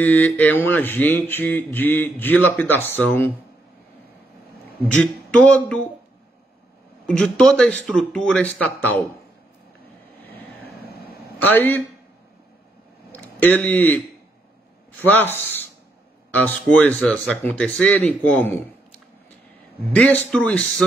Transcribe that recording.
É um agente de dilapidação de toda a estrutura estatal. Aí ele faz as coisas acontecerem como destruição.